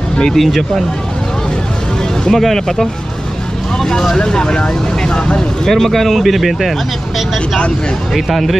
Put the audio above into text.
Made in Japan. Gumagana pa to? Hindi ko alam eh, wala yung saksakan eh. Pero magkano mo binibenta yan? 800. 800.